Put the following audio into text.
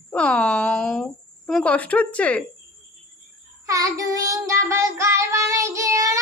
ও, তোমার কষ্ট হচ্ছে? হ্যাঁ, তুমি আবার গাল বানাই দিও।